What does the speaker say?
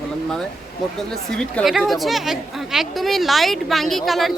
মানে মোট কথা সিভিট কালার। এটা হচ্ছে একদমই লাইট বাঙ্গি কালার।